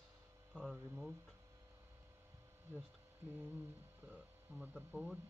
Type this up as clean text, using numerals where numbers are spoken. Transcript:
are removed. Just clean the motherboard.